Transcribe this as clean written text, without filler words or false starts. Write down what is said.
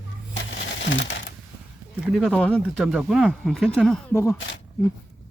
응. 예쁜이가 더워서 늦잠 잤구나. 응, 괜찮아. 먹어. 응.